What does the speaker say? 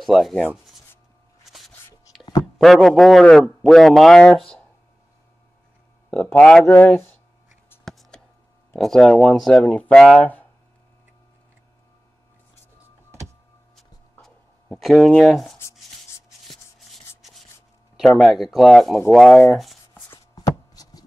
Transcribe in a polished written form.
Like him. Purple border, Wil Myers for the Padres. That's at 175. Acuna. Turn back the clock, McGwire.